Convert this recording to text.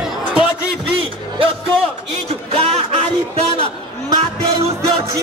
Pode vir, eu sou índio da Aritana. Matei o seu time.